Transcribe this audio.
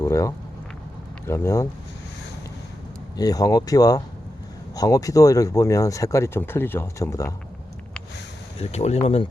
그래요. 그러면 이 황호피와 황호피도 이렇게 보면 색깔이 좀 틀리죠. 전부 다. 이렇게 올려놓으면.